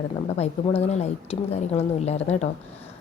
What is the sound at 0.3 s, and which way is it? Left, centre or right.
A woman's voice, left.